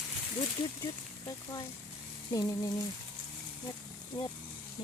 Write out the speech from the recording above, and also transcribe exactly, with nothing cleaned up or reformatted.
หยุดหยุดหยุดค่อยๆ นี่นี่นี่นี่ เงียบเงียบ